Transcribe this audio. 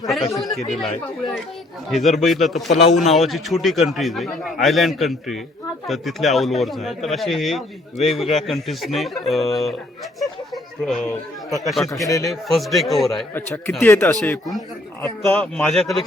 प्रकाशित केलेलं आहे. हे जर बघितलं तर पलाऊ नावाची छोटी कंट्रीज आहे, आयलँड कंट्री आहे, तर तिथल्या आउलवर्स आहे. तर असे हे वेगवेगळ्या कंट्रीजने प्रकाशित केलेले first day cover आहे. अच्छा, किती आहेत असे एकूण? आता माझ्या कलेक्शन.